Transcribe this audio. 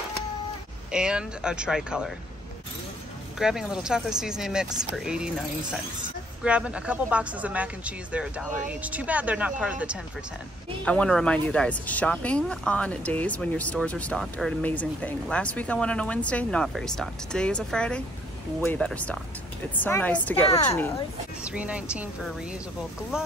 And a tricolor. Grabbing a little taco seasoning mix for 89 cents. Grabbing a couple boxes of mac and cheese, they're $1 each. Too bad they're not part of the 10 for 10. I want to remind you guys, shopping on days when your stores are stocked are an amazing thing. Last week I went on a Wednesday, not very stocked. Today is a Friday, way better stocked. It's so nice to get what you need. $3.19 for a reusable glove.